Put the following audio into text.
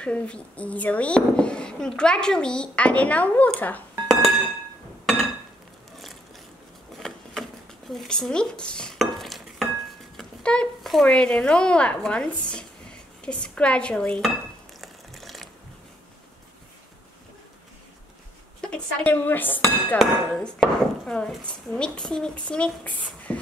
Pretty easily, and gradually add in our water. Mixy mix. Don't pour it in all at once, just gradually. Look, it's the rest goes. So let's mixy, mixy, mix.